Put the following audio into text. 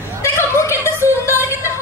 ଦେଖ ମୁଁ କେତେ ସୁନ୍ଦର, କେତେ।